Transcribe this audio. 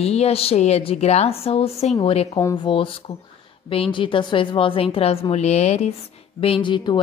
Cheia de graça, o Senhor é convosco. Bendita sois vós entre as mulheres, bendito